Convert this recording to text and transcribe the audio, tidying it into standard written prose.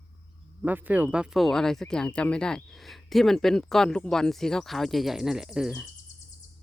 Buffalo อะไรสักอย่างจำไม่ได้ ที่มันเป็นก้อนลูกบอลสีขาวๆใหญ่ๆนั่นแหละเออ